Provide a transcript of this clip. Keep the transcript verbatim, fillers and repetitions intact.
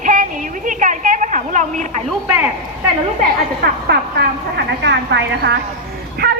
แค่นี้วิธีการแก้ปัญหาพวกเรามีหลายรูปแบบ แต่ละรูปแบบอาจจะปรับตามสถานการณ์ไปนะคะ ถ้า